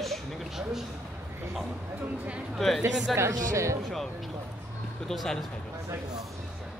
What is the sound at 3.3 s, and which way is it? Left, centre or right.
Speech, right.